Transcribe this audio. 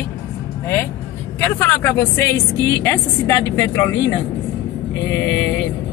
Né? Quero falar para vocês que essa cidade de Petrolina,